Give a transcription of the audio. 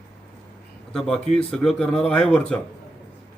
आता बाकी सगळं करणारा आहे वरचा.